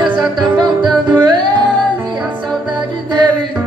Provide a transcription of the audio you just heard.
Só tá faltando ele, a saudade dele.